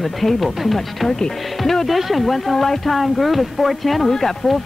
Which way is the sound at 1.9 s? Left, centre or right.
Centre.